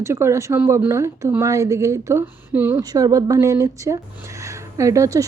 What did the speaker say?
কিছু করা সম্ভব নয়। তো মা এদিকেই তো শরবত বানিয়ে নিচ্ছে। আর এটা হচ্ছে।